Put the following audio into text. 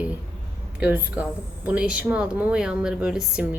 Gözlük aldım. Bunu eşime aldım ama yanları böyle simli.